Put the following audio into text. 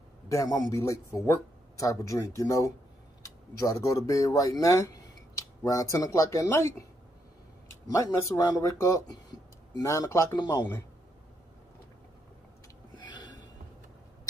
Damn, I'm gonna be late for work type of drink, you know. Try to go to bed right now, around 10 o'clock at night. Might mess around and wake up 9 o'clock in the morning.